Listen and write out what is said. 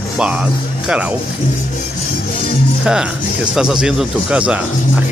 Bar Karaoke. ¿Qué estás haciendo en tu casa?